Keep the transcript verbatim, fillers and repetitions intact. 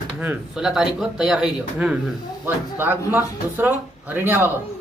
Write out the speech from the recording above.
हम्म। सोलह तारीख को तैयार हो रही। हम्म हम्म। और बाद में दूसरो हरिणिया वालो।